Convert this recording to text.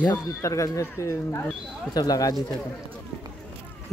सब भीतर गंज के ये सब लगा दी थे।